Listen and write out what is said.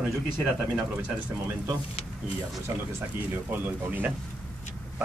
Bueno, yo quisiera también aprovechar este momento, y aprovechando que está aquí Leopoldo y Paulina,